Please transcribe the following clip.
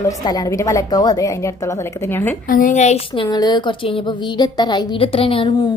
ഒരു സ്ഥലമാണ്. പിന്നെ വലക്കാവും അതെ, അതിന്റെ അടുത്തുള്ള സ്ഥലമൊക്കെ തന്നെയാണ്. അങ്ങനെ ഗൈസ് ഞങ്ങൾ കുറച്ച് കഴിഞ്ഞപ്പോൾ വീടെത്താറായി. വീടെത്താൻ ഞങ്ങൾ.